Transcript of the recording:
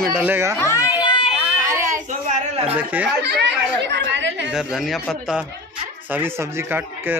में डलेगा। और देखिए इधर धनिया पत्ता सभी सब्जी काट के।